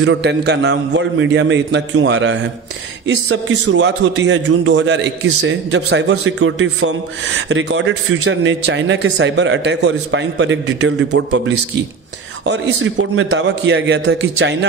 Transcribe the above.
010 का नाम world media में इतना क्यों आ रहा है। इस सब की शुरुआत होती है जून 2021 से, जब cyber security firm Recorded Future ने चाइना के साइबर अटैक और स्पाइंग पर एक detail report publish की और इस रिपोर्ट में दावा किया गया था कि चाइना